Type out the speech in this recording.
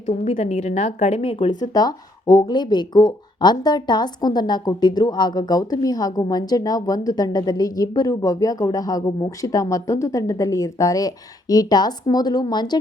ತುಂಬಿದ ನೀರನ್ನು ಕಡಿಮೆಗೊಳಿಸುತ್ತಾ ಹೋಗಲೇಬೇಕು ಅಂತ ಟಾಸ್ಕ್ ಒಂದನ್ನು ಕೊಟ್ಟಿದ್ರು. ಆಗ ಗೌತಮಿ ಹಾಗೂ ಮಂಜಣ್ಣ ಒಂದು ತಂಡದಲ್ಲಿ, ಇಬ್ಬರು ಭವ್ಯಗೌಡ ಹಾಗೂ ಮೋಕ್ಷಿತ ಮತ್ತೊಂದು ತಂಡದಲ್ಲಿ ಇರ್ತಾರೆ. ಈ ಟಾಸ್ಕ್ ಮೊದಲು ಮಂಜಣ್ಣ.